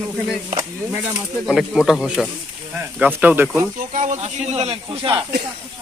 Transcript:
অনেক মোটা খোসা। গাছটাও দেখুন।